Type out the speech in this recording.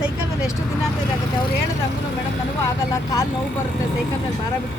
Cycle ಮೇಲೆ ಎಷ್ಟು ದಿನ ಅಂತ ಇದಾಗುತ್ತೆ. ಅವ್ರು ಹೇಳಿದ್ರು ಹಂಗೂ, ಮೇಡಮ್ ನನಗೂ ಆಗಲ್ಲ, ಕಾಲು ನೋವು ಬರುತ್ತೆ ಸೈಕಲ್ ಮೇಲೆ ಭಾರ ಬಿಟ್ಟು.